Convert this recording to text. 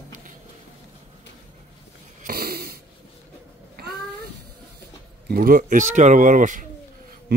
Burada eski arabalar var.